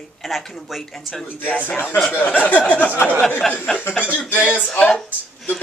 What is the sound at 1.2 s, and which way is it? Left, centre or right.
Speech, left.